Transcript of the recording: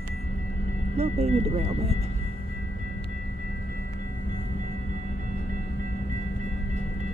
Little baby derailment.